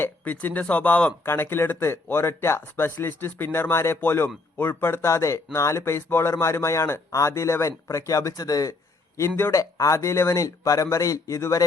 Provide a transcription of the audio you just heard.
പിച്ചിന്റെ സ്വഭാവം കണക്കിലെടുത്ത് ഒരൊറ്റ സ്പെഷ്യലിസ്റ്റ് സ്പിന്നർമാരെ പോലും ഉൾപ്പെടുത്താതെ 4 പേസ് ബോളർമാരുമായാണ് ആദ്യ 11 പ്രഖ്യാപിച്ചത്. ഇന്ത്യയുടെ ആദ്യ 11-ൽ പരമ്പരയിൽ ഇതുവരെ